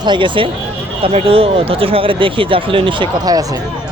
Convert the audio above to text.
কোথায় গেছে। তো আমরা একটু ধৈর্য সহকারে দেখি যে আসলে উনি সে কোথায় আছে।